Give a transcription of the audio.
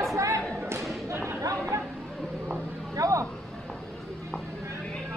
क्या हुआ?